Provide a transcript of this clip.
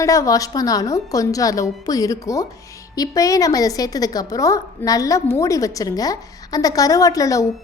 Wash பண்ணாலும் கொஞ்சம் அதில் உப்பு இருக்கும். இப்போயே நம்ம இதை சேர்த்ததுக்கப்புறம் நல்லா மூடி வச்சுருங்க. அந்த கருவாட்டில் உள்ள உப்பு.